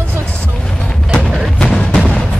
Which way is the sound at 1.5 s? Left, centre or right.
Centre.